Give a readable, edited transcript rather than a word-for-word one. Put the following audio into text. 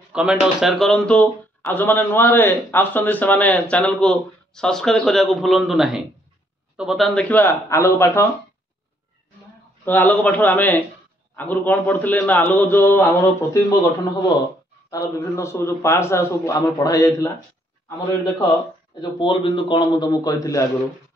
Comment ଆଉ share କରନ୍ତୁ। ଆଉ ଯେଉଁମାନେ ନୂଆରେ ଆସୁଛନ୍ତି, ସେମାନେ ଚ୍ୟାନେଲକୁ ସବସ୍କ୍ରାଇବ୍ କରିବାକୁ ଭୁଲନ୍ତୁ ନାହିଁ। ତ ବର୍ତ୍ତମାନ ଦେଖିବା ଆଲୋକ ପାଠ। ତ ଆଲୋକ ପାଠ ଆମେ ଆଗରୁ କ'ଣ ପଢ଼ିଥିଲେ ନା, ଆଲୋକ ଯେଉଁ ଆମର ପ୍ରତିବିମ୍ବ ଗଠନ ହେବ, ତାର ବିଭିନ୍ନ ସବୁ ଯେଉଁ ପାର୍ଟସ ସବୁ ଆମର ପଢ଼ା ଯାଇଥିଲା। ଆମର ଏଠି ଦେଖ, ଏ ଯେଉଁ ପୋଲ ବିନ୍ଦୁ କ'ଣ ମୁଁ ତମକୁ କହିଥିଲି ଆଗରୁ।